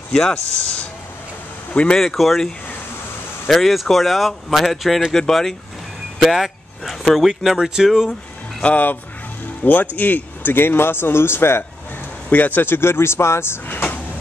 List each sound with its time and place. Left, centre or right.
0.1 s speech: centre
1.7 s speech: centre
2.0 s speech: centre
6.1 s vehicle: centre
7.2 s speech: centre
9.6 s speech: left
12.3 s speech: left